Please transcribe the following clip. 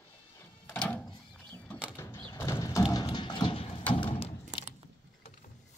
(no speech)